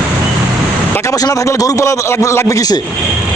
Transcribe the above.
টাকা পয়সা না থাকলে গরু পালা লাগবে কিসে?